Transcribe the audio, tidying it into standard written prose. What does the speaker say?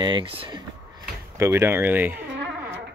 Eggs, but we don't really.